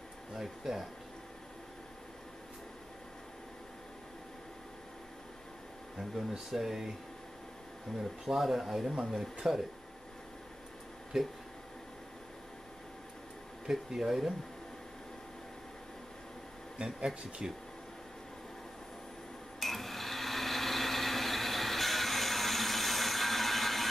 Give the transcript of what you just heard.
Like that. I'm going to say, I'm going to plot an item, I'm going to cut it. Pick the item and execute.